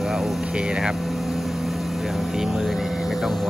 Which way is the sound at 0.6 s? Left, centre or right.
Centre.